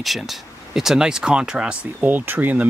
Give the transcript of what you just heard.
Ancient. It's a nice contrast, the old tree in the